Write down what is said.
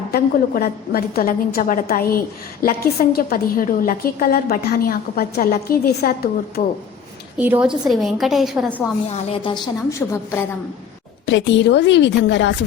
అడ్డంకులు కూడా మరి తొలగించబడతాయి. లక్కీ సంఖ్య 17, లక్కీ కలర్ బఠానీ ఆకుపచ్చ, లక్కీ దిశ తూర్పు. ఈరోజు శ్రీ వెంకటేశ్వర స్వామి ఆలయ దర్శనం శుభప్రదం. ప్రతిరోజు ఈ విధంగా రాశి.